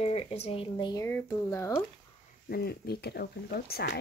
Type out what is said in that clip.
There is a layer below, then we could open both sides.